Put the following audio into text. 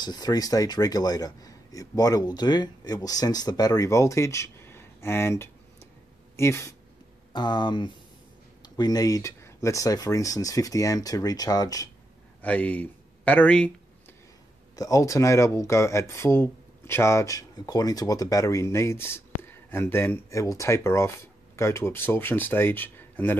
It's a three-stage regulator. What it will do, it will sense the battery voltage, and if we need, let's say for instance, 50 amp to recharge a battery, the alternator will go at full charge according to what the battery needs, and then it will taper off, go to absorption stage, and then